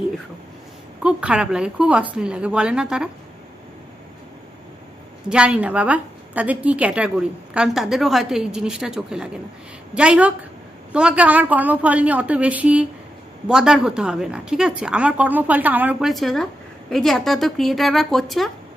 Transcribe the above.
এসো। খুব খারাপ লাগে, খুব অশ্লীল লাগে, বলে না তারা? জানি না বাবা তাদের কি ক্যাটাগরি, কারণ তাদেরও হয়তো এই জিনিসটা চোখে লাগে না। যাই হোক, তোমাকে আমার কর্মফল নিয়ে অত বেশি বদার হতে হবে না, ঠিক আছে? আমার কর্মফলটা আমার উপরে ছেড়ে দাও। এই যে এত এত ক্রিয়েটাররা করছে।